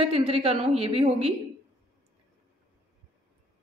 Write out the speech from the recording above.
तंत्रिका अणु ये भी होगी।